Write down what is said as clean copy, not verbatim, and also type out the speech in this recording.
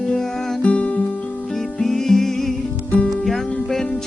อน กี่ปี ยังเป็น